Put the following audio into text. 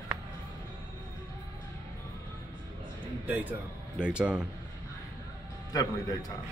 Daytime. Daytime. Definitely daytime.